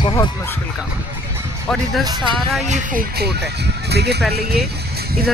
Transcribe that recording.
बहुत मुश्किल काम है। और इधर सारा ये फूड कोर्ट है। देखिए पहले ये इधर।